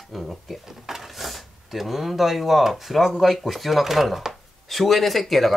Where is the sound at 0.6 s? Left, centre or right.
Centre.